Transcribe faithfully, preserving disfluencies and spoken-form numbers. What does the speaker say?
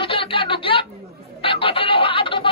Jël kàddu gi yëpp teg ko ci loxo Abdou.